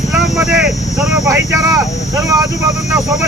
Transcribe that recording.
इस्लाममध्ये सर्व भाईचारा, सर्व आजूबाजूंना सोबत.